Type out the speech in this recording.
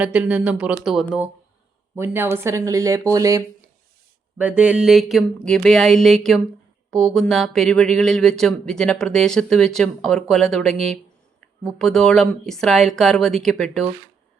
നിന്നും പുറത്തുവന്നു. മുന്നവസരങ്ങളിലെപ്പോലെ ബേഥേലിലേക്കും ഗിബെയയിലേക്കും പോകുന്ന പെരുവഴികളിൽവെച്ചും വിജനപ്രദേശത്തുവെച്ചും അവർ കൊല തുടങ്ങി. 30ഓളം ഇസ്രായേൽക്കാർ വധിക്കപ്പെട്ടു.